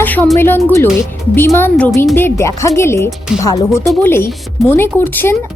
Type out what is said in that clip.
সম্মেলনগুলোয় বিমান রবীন্দ্রের দেখা গেলে ভালো হতো বলেই মনে করছেন।